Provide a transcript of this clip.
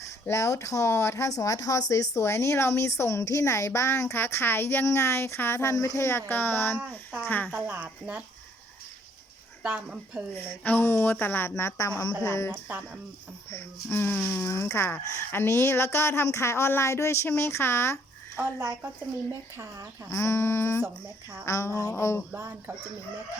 แล้วทอถ้าสมมติว่าทอสวยๆนี่เรามีส่งที่ไหนบ้างคะ ขายยังไงคะท่านวิทยากร บ้างตาม ค่ะ ตลาดนัด ตามอำเภอเลย โอ้ตลาดนะตามอำเภอ ตลาดนัดตามอำเภอ อืมค่ะ อันนี้แล้วก็ทำขายออนไลน์ด้วยใช่ไหมคะ ออนไลน์ก็จะมีแม่ค้าค่ะ อืม ส่งแม่ค้าออนไลน์ในหมู่บ้านเขาจะมีแม่ค้า